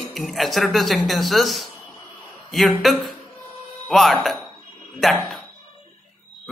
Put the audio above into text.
In assertive sentences, you took what? That.